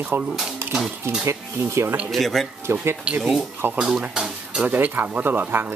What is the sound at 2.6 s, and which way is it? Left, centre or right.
Speech, right.